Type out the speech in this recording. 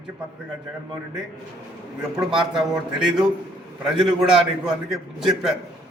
మంచి పద్ధతిగా జగన్మోహన్ రెడ్డి, నువ్వు ఎప్పుడు మారుతావో తెలీదు. ప్రజలు కూడా నీకు అందుకే బుద్ధి చెప్పారు.